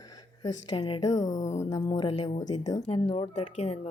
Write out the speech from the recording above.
First standard ನಮ್ಮೂರಲ್ಲೇ ಓದಿದ್ದು. ನಾನು ನೋಡ್ದಡ್ಕೆ ನನ್ನ.